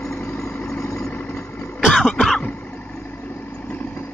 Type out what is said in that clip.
(no speech)